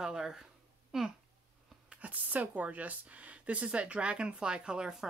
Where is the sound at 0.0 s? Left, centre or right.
Centre.